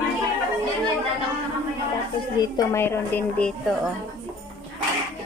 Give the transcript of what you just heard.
Tapos dito, mayroon din dito, oh.